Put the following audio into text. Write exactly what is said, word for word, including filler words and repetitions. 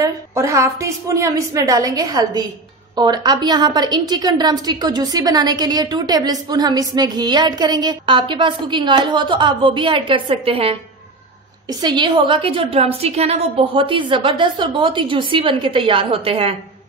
और half tea spoon ही हम इसमें डालेंगे हल्दी। और अब यहाँ पर in chicken drumstick को जूसी बनाने के लिए to table spoon हम इसमें घी ऐड करेंगे। आपके पास कुकिंग ऑयल हो तो आप वो भी ऐड कर सकते हैं। इससे ये होगा कि जो ड्रमस्टिक है ना वो बहुत ही जबरदस्त और बहुत ही जूसी बन के तैयार होते हैं।